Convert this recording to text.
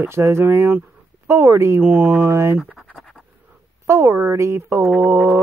Switch those around. 41, 44.